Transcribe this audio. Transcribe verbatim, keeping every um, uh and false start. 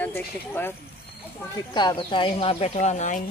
देखे पर का बताई, हमार बेटवा नाई।